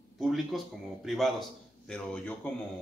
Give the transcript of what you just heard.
Públicos como privados, pero yo como